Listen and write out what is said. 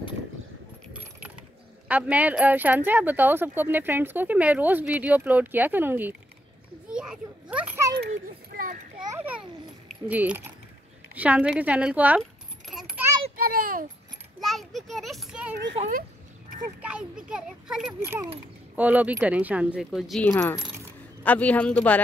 अब मैं शान से आप बताओ सबको, अपने फ्रेंड्स को कि मैं रोज़ वीडियो अपलोड किया करूँगी। जी आज बहुत सारी वीडियो अपलोड करूँगी। जी शानज़े के चैनल को आप सब्सक्राइब करें, लाइक भी करें, शेयर भी करें, सब्सक्राइब भी करें, फॉलो भी करें। फॉलो भी करें शानज़े को। जी हाँ, अभी हम दोबारा।